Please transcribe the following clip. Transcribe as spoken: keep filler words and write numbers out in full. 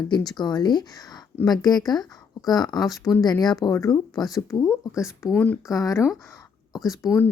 మగ్గించుకోవాలి. మగ్గాక ఒక half spoon ధనియా powder, పసుపు, ఒక స్పూన్ కారం, ఒక స్పూన్.